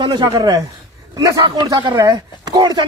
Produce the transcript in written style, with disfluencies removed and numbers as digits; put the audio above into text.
नशा कर रहा है? नशा कौन सा कर रहा है? कौन सा?